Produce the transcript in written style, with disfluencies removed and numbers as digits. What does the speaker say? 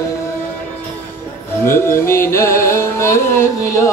Mümine Mevla.